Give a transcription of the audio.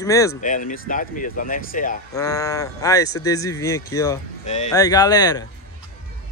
Mesmo? É, na minha cidade mesmo, lá na RCA. Ah, esse adesivinho aqui, ó. É. Aí, galera.